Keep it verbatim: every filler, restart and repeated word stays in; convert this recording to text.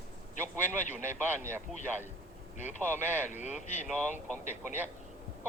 ยกเว้นว่าอยู่ในบ้านเนี่ยผู้ใหญ่หรือพ่อแม่หรือพี่น้องของเด็กคนเนี้ย ก็